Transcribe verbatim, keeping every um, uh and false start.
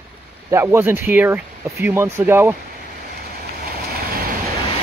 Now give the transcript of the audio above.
That wasn't here a few months ago.